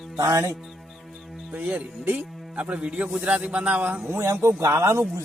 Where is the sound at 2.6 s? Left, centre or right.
Right.